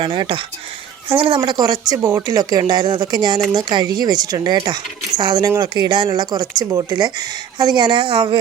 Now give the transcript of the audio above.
ആണ് കേട്ടോ. അങ്ങനെ നമ്മുടെ കുറച്ച് ബോട്ടിലൊക്കെ ഉണ്ടായിരുന്നു, അതൊക്കെ ഞാനൊന്ന് കഴുകി വെച്ചിട്ടുണ്ട് കേട്ടോ. സാധനങ്ങളൊക്കെ ഇടാനുള്ള കുറച്ച് ബോട്ടിൽ അത് ഞാൻ ആ.